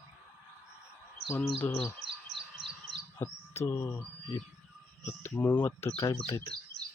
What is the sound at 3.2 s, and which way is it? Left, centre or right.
Speech, left.